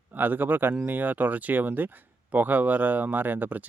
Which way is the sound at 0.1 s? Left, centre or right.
Right.